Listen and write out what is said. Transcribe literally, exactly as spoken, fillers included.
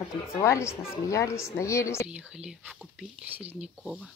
Натанцевались, насмеялись, наелись. Приехали в Купель Середниково.